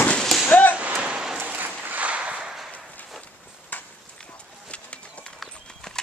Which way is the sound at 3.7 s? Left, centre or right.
Left.